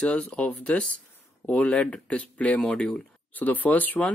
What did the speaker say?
Of this OLED display module. So the first one